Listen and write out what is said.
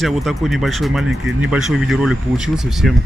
Вот такой небольшой, маленький, небольшой видеоролик получился. Всем.